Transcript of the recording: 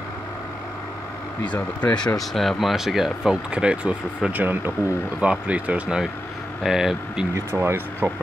These are the pressures. I've managed to get it filled correctly with refrigerant. The whole evaporator is now being utilised properly.